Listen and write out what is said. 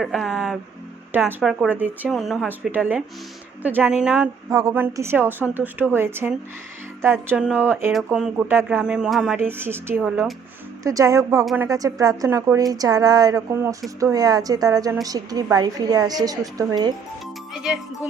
Transfer করে দিচ্ছে অন্য হসপিটালে। তো জানি না ভগবান কিসে অসন্তুষ্ট হয়েছেন, তার জন্য এরকম গোটা গ্রামে মহামারীর সৃষ্টি হলো। তো যাই হোক, ভগবানের কাছে প্রার্থনা করি যারা এরকম অসুস্থ হয়ে আছে তারা যেন শিগগিরই বাড়ি ফিরে আসে সুস্থ হয়ে। এই যে ঘুম।